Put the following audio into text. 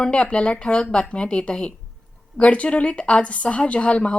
आपल्याला ठळक बातम्या देत आहे. गडचिरोलीत आज 6 जहाल.